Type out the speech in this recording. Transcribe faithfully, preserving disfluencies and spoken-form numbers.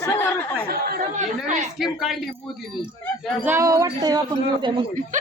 ही नवीन scheme काढली मोदींनी. जावं वाटतंय आपण उद्या मग.